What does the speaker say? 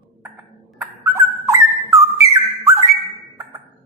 (no speech)